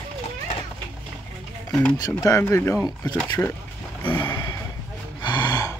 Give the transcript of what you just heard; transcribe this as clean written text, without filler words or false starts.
And sometimes they don't. It's a trip.